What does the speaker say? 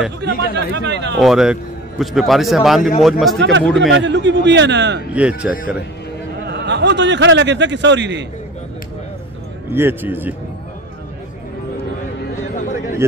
और कुछ व्यापारी साहबान भी मौज मस्ती के मूड में है। ये चेक करें, वो तो ये खड़ा लगे था कि सॉरी ने ये चीज जी। ये।